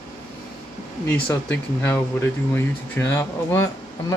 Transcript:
Need to start thinking how would I do my YouTube channel. I'm not